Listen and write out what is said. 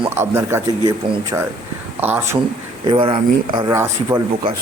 আপনার কাছে গিয়ে পৌঁছায়। আসুন এবার আমি রাশিফল প্রকাশ।